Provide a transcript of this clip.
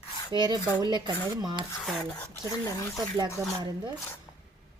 వేరే బౌల్ లెక్క అనేది మార్చుకోవాలి. చూడండి ఎంత బ్లాక్గా మారిందో.